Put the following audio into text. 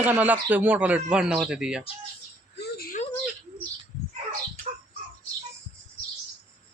लागतोय मोठा लट भांडणं होते ती या.